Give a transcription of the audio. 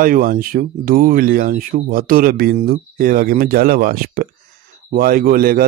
වායු අංශු, දූවිලි අංශු, වතුර බින්දු, ඒ වගේම ජල වාෂ්ප. වායුගෝලය.